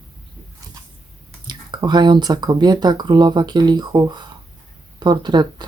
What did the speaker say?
Kochająca kobieta, królowa kielichów, portret.